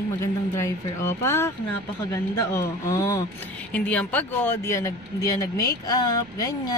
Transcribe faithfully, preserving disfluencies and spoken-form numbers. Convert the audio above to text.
Magandang driver. Oh, pak, napakaganda, oh. Oh. Hindi yan pagod, hindi yan, nag, hindi yan nag-makeup, ganyan.